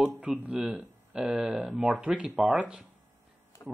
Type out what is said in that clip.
To the more tricky part.